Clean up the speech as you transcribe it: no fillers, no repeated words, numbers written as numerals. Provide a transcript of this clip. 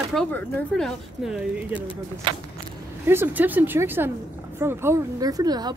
Pro Nerfer to help. No, you gotta record this. Here's some tips and tricks from a pro nerfer to help.